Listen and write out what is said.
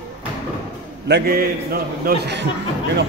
La que no.